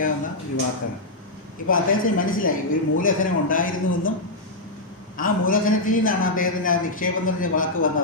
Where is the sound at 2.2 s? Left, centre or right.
Left.